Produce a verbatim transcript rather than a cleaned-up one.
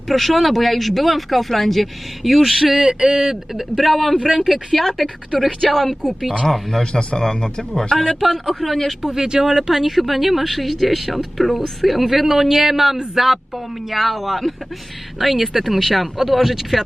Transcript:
Proszona, bo ja już byłam w Kauflandzie, już y, y, brałam w rękę kwiatek, który chciałam kupić. Aha, no już na, na, na tym byłaś. Ale pan ochroniarz powiedział, ale pani chyba nie ma sześćdziesiąt plus. Ja mówię, no nie mam, zapomniałam. No i niestety musiałam odłożyć kwiatek.